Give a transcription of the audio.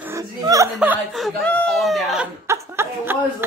It wasn't even in the nuts. You gotta calm down. It was.